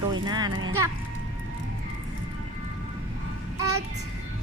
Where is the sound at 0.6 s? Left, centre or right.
Right.